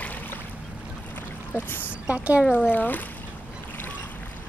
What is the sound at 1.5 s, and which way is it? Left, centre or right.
Speech, left.